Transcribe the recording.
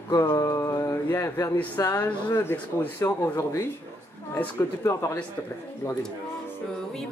Il y a un vernissage d'exposition aujourd'hui. Est-ce que tu peux en parler, s'il te plaît, Blandine ? Oui.